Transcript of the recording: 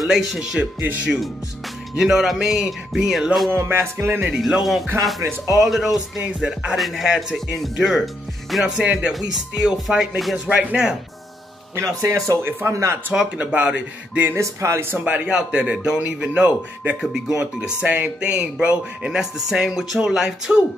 Relationship issues. You know what I mean? Being low on masculinity, low on confidence, all of those things that I didn't have to endure. You know what I'm saying? That we still fighting against right now. You know what I'm saying? So if I'm not talking about it, then there's probably somebody out there that don't even know that could be going through the same thing, bro. And that's the same with your life too.